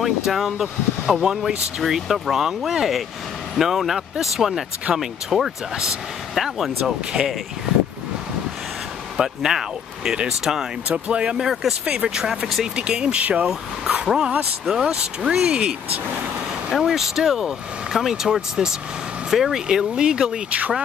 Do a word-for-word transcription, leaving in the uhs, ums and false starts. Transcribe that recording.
Going down the, a one-way street the wrong way. No, not this one that's coming towards us. That one's okay. But now it is time to play America's favorite traffic safety game show, Cross the Street. And we're still coming towards this very illegally traffic.